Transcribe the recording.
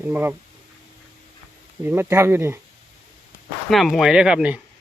เห็นบ่ครับ บินมาจับอยู่นี่ น้ำห้วยเลยครับนี่